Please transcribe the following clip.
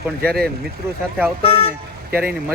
પણ જ્યારે મિત્રો સાથે આવતો હોય ને ત્યારે એની.